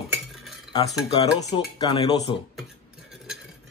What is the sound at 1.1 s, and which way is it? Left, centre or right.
Speech, centre.